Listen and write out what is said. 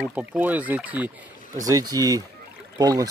По пояс зайти полностью.